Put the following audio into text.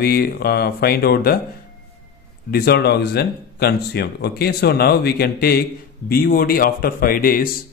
We find out the dissolved oxygen consumed. Okay, so now we can take BOD after 5 days.